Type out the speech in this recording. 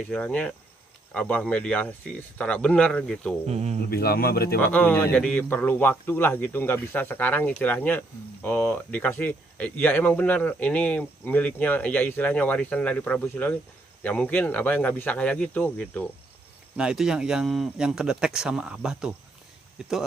Istilahnya Abah mediasi secara benar gitu. Lebih lama berarti waktunya ya. Jadi perlu waktu lah gitu, nggak bisa sekarang istilahnya oh dikasih ya emang benar ini miliknya ya istilahnya warisan dari Prabu Siliwangi. Ya mungkin Abah nggak bisa kayak gitu gitu. Nah, itu yang kedetek sama Abah tuh. Itu.